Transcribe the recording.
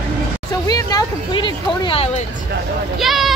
So we have now completed Coney Island. Yay!